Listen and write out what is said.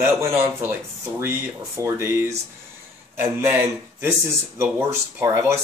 That went on for like 3 or 4 days. And then, this is the worst part. I've always